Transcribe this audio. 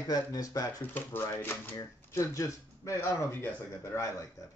That in this batch we put variety in here. Just maybe, I don't know if you guys like that better. I like that.